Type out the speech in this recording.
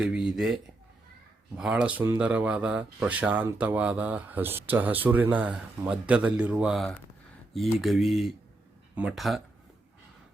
ಗವಿ ಇದೆ. ಬಹಳ ಸುಂದರವಾದ, ಪ್ರಶಾಂತವಾದ, ಹಚ್ಚ ಹಸುರಿನ ಮಧ್ಯದಲ್ಲಿರುವ ಈ ಗವಿ ಮಠ.